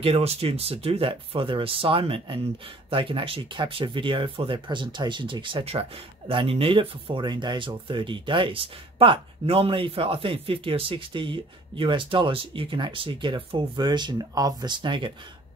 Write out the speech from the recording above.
Get all students to do that for their assignment, and they can actually capture video for their presentations, etc. They only need it for 14 days or 30 days. But normally for, I think, 50 or 60 US dollars, you can actually get a full version of the Snagit.